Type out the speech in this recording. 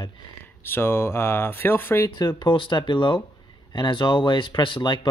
So feel free to post that below, and as always, press the like button.